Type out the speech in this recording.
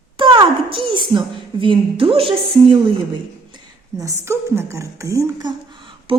Так, дійсно, він дуже сміливий. Наступна картинка.